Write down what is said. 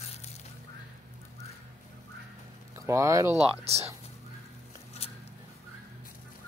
Quite a lot.